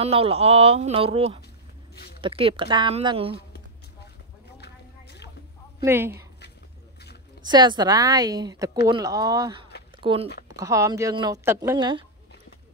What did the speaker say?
នៅល្អនៅរស់តគៀបក្តាមហ្នឹងនេះសែសារាយតកួនល្អតកួនក្រហមយើងនៅទឹកហ្នឹងណា។